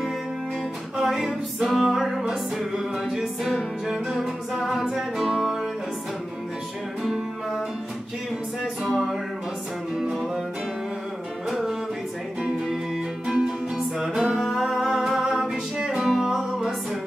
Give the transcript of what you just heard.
Mi? Ayıp sorması acısın canım, zaten oradasın, düşünmem kimse sormasın olanı biteni. Sana bir şey olmasın.